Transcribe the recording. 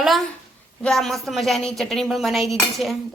જો આ મસ્ત મજાની ચટણી પણ બનાવી દીધી છે.